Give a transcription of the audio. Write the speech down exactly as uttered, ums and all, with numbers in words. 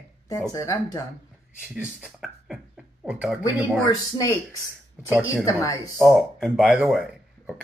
That's it. I'm done. She's done. We'll talk to you in the We need more morning. We'll snakes to eat talk to you in the morning. mice. Oh, and by the way,